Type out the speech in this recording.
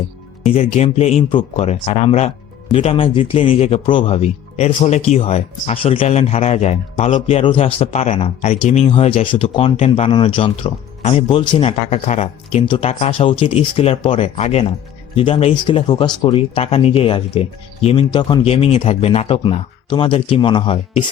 নিজের game play improve করে। আর আমরা দুটা ম্যাচ জিতলে নিজেকে প্রো ভাবি। এর ফলে কি হয়? আসল ট্যালেন্ট হারায় যায়, ভালো প্লেয়ার উঠে আসতে পারে না, আর গেমিং হয়ে যায় শুধু কন্টেন্ট বানানোর যন্ত্র। আমি বলছি না টাকা খারাপ, কিন্তু টাকা আসা উচিত স্কিলের পরে, আগে না। যদি আমরা স্কিলে ফোকাস করি, টাকা নিজেই আসবে। গেমিং তখন গেমিংই থাকবে, নাটক না। তোমাদের কি মনে হয়?